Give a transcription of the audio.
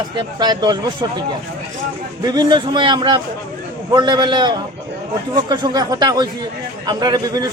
আজকে প্রায় 10 বছর থেকে বিভিন্ন সময় আমরা উপর লেভেলে কর্তৃপক্ষের সঙ্গে কথা কইছি, আমরা বিভিন্ন।